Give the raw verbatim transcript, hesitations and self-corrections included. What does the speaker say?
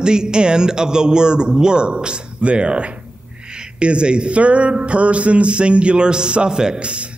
The end of the word works there is a third person singular suffix.